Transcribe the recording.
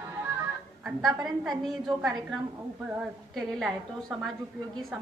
आत्तापर्यंत त्यांनी जो कार्यक्रम केलेला आहे तो समाज उपयोगी.